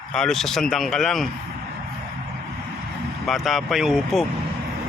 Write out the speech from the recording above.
Halos sa sandang ka lang. Bata pa yung upo.